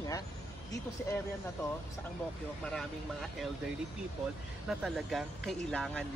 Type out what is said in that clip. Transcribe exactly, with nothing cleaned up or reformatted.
Nga, dito sa area na to, sa Ang Mo Kio, maraming mga elderly people na talagang kailangan.